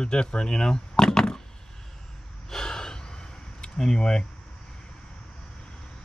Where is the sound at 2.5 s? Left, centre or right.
Centre.